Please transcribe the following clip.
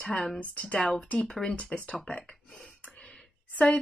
terms to delve deeper into this topic. So